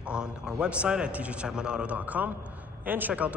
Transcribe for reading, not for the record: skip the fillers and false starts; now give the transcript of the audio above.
On our website at tjchapmanauto.com and check out the